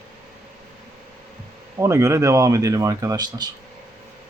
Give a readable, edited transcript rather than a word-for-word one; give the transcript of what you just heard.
Ona göre devam edelim arkadaşlar.